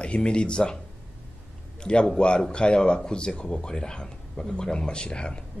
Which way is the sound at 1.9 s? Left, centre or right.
Left.